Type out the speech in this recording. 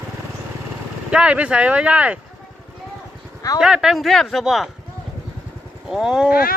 ยายไปใส่วะยาย เอา ยายไปกรุงเทพซะบ่ โอ้